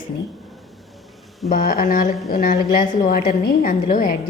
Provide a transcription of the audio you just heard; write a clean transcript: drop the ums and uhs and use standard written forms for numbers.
బాగా 4 గ్లాసులు వాటర్ని అందులో యాడ్.